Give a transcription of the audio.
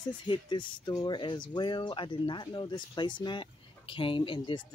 This hit this store as well. I did not know this placemat came in this